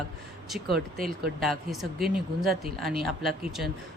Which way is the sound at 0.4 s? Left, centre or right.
Centre.